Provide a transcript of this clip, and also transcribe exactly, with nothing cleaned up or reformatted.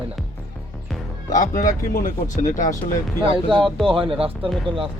না। তা আপনারা কি মনে করছেন এটা আসলে কি না, এটা তো হয় না, রাস্তার মতন রাস্তা।